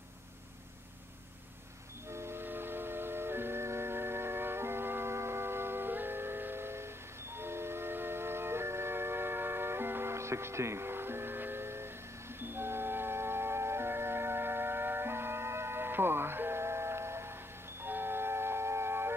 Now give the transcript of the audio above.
16. 4.